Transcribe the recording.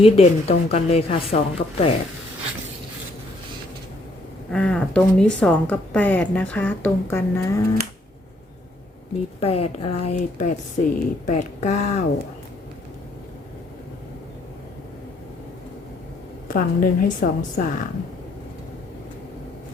นี่เด่นตรงกันเลยค่ะ2กับ8ตรงนี้2กับ8นะคะ ตรงกันนะ มี8อะไร8 4 8 9ฝั่งหนึ่งให้2 3